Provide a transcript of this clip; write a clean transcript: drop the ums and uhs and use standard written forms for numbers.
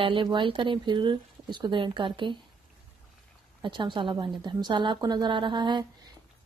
पहले बॉईल करें, फिर इसको ग्राइंड करके अच्छा मसाला बन जाता है। मसाला आपको नज़र आ रहा है।